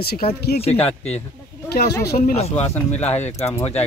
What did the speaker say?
शिकायत की है? शिकायत की है। क्या आश्वासन मिला? आश्वासन मिला है काम हो जाएगा।